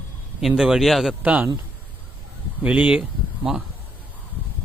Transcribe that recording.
இந்த வழியாகத்தான் வெளியே.